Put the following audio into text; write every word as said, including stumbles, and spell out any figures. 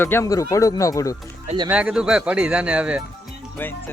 કેમ કરું, પડું કે ન પડું? એટલે મેં કીધું ભાઈ પડી જાને હવે.